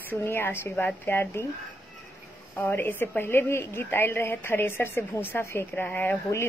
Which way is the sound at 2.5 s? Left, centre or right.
Left.